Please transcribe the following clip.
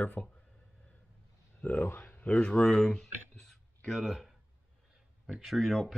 Careful. So there's room. Just gotta make sure you don't